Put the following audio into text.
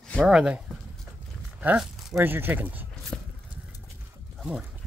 Where are they? Huh? Where's your chickens? Come on.